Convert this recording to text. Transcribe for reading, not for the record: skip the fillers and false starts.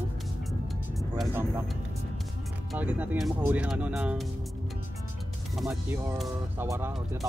Welcome back. Target natin ngayon makahuli ng ano ng hamachi or sawara or tinatawag.